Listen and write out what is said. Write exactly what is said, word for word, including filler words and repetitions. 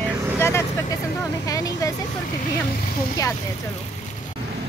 ज़्यादा एक्सपेक्टेशन तो हमें है नहीं वैसे, पर फिर भी हम घूम के आते हैं। चलो।